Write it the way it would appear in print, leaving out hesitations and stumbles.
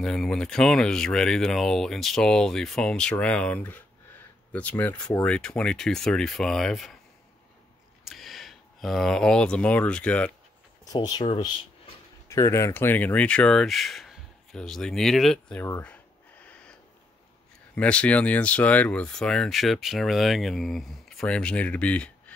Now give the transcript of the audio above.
And then when the Kona is ready, then I'll install the foam surround that's meant for a 2235. All of the motors got full service teardown, cleaning, and recharge because they needed it. They were messy on the inside with iron chips and everything, and frames needed to be